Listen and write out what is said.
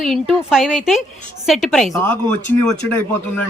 Into 5 అయితే set price. నాకు వచ్చింది వచ్చేది అయిపోతుంది.